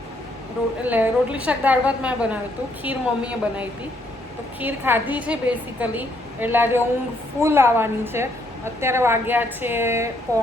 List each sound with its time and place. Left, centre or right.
0.9 s a woman's voice: centre